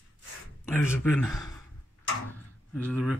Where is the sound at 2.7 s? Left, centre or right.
Centre.